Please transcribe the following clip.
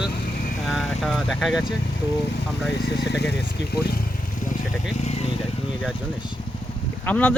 একটা দেখা গেছে, তো আমরা এসে সেটাকে রেস্কিউ করি এবং সেটাকে নিয়ে যাওয়ার জন্য এসেছি। আপনাদের।